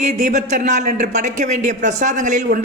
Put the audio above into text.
தீபத்திருநாள் என்று படைக்க வேண்டிய பிரசாதங்களில்.